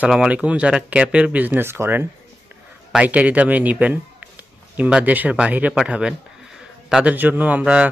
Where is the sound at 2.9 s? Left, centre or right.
Right.